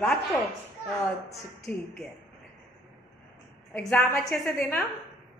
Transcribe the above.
रात को? अच्छा ठीक है, एग्जाम अच्छे से देना।